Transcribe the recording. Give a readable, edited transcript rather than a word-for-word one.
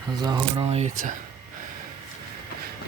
Загорається.